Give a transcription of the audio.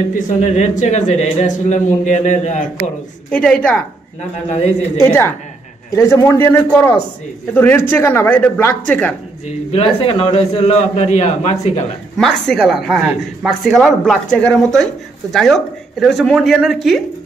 পিছনে red checker যেটা, এটা আসলে মুন্ডিয়ানের ক্রস। এটা এটা না না না, এই যে এটা। হ্যাঁ। এটা হচ্ছে মন্ডিয়ানের ক্রস। এটা তো রেড চেকার না ভাই, এটা ব্ল্যাক চেকার। জি, ব্ল্যাক চেকার না, ওটা হচ্ছে হলো আপনার ইয়া মাক্সি কালার। মাক্সি কালার, হ্যাঁ হ্যাঁ, মাক্সি কালার ব্ল্যাক চেকারের মতোই। তো যাই হোক, এটা হচ্ছে মন্ডিয়ানের কি?